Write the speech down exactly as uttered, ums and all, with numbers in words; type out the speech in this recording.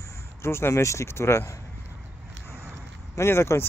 Różne myśli, które no nie do końca.